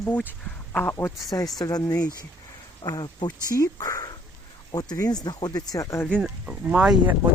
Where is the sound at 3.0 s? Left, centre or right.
Left.